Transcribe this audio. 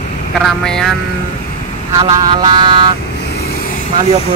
Keramaian ala-ala Malioboro.